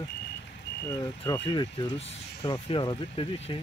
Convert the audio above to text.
Trafiği bekliyoruz. Trafiği aradık. Dedi ki